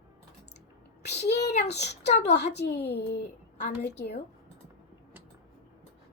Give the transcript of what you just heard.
피해량 숫자도 하지 않을게요.